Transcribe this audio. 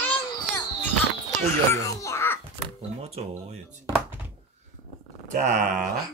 오야야. 넘어져, 얘. 자.